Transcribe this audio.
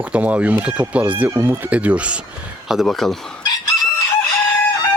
Çok da mavi yumurta toplarız diye umut ediyoruz. Hadi bakalım.